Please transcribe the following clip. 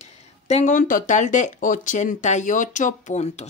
Tengo un total de 88 puntos.